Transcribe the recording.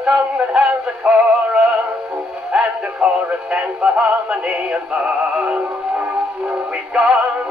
Song that has a chorus, and the chorus stands for harmony and love. We've gone.